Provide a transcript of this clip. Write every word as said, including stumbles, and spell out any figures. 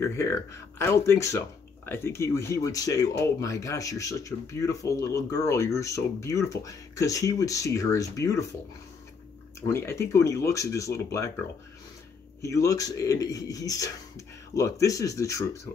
Your hair. I don't think so. I think he, he would say, oh my gosh, you're such a beautiful little girl. You're so beautiful. Because he would see her as beautiful. When he, I think when he looks at this little black girl, he looks and he, he's, look, this is the truth.